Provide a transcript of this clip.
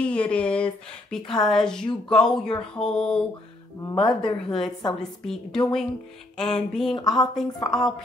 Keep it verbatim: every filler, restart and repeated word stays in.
It is because you go your whole motherhood, so to speak, doing and being all things for all